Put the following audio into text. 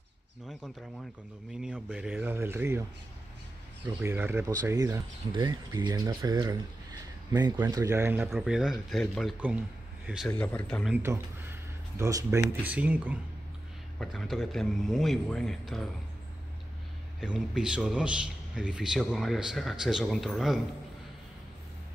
Nos encontramos en el condominio Veredas del Río, propiedad reposeída de Vivienda Federal. Me encuentro ya en la propiedad, este es el balcón, es el apartamento 225, apartamento que está en muy buen estado. Es un piso 2, edificio con área de acceso controlado.